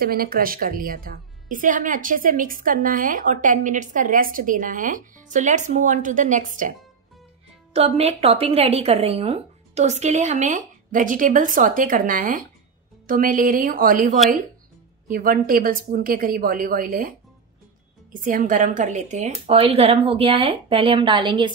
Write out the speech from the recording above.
मैंने क्रश कर लिया था। इसे हमें अच्छे से मिक्स करना है और 10 मिनट्स का रेस्ट देना है। So let's move on to the next step. तो अब मैं एक टॉपिंग रेडी कर रही हूँ। तो उसके लिए हमें वेजिटेबल सौते करना है। तो मैं ले रही हूँ ऑलिव ऑयल, ये 1 टेबल स्पून के करीब ऑलिव ऑयल है। इसे हम गरम कर लेते हैं। ऑयल गरम हो गया है। पहले हम डालेंगे।